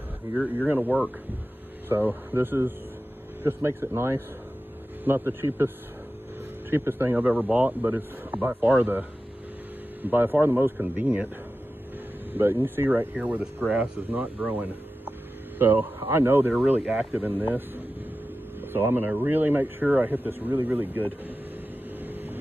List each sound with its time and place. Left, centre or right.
0.6 s speech: right
6.7 s speech: right
10.0 s speech: right
12.3 s speech: right
16.8 s speech: centre
17.4 s speech: right
22.0 s vehicle: right